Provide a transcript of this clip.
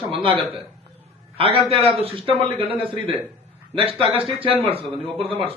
ಮನ್ನಾ ಆಗತ್ತೆ. ಹಾಗಂತೇಳಿ ಅದು ಸಿಸ್ಟಮ್ ಅಲ್ಲಿ ಗಂಡನ ಹೆಸರು ಇದೆ, next August change ಮಾಡಿಸೋದು, ನೀವು ಒಬ್ಬರದ ಮಾಡಿಸ್ಕೊ.